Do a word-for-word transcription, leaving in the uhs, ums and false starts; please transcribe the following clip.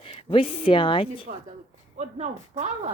Висять. Не падали. Одна впала.